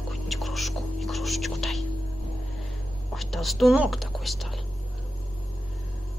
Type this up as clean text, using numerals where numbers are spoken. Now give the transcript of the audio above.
Какую-нибудь игрушку, игрушечку дай. Ой, толстунок такой стал.